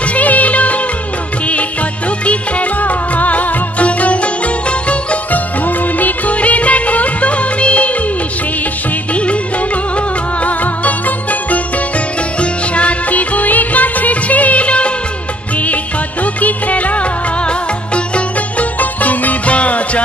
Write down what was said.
ছিল কে কত কি খেলা, মনে করে দেখো তুমি সেই সেদিন তোমার সাথী হয়ে কাছে ছিল কে কত কি খেলা। তুমি বাঁচা।